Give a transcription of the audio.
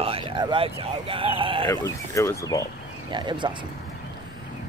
It was so good. It was the bomb. Yeah, it was awesome.